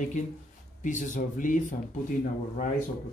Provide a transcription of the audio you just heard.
Making pieces of leaf and putting our rice or.